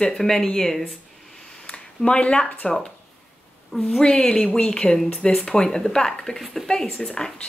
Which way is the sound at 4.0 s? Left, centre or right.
Left.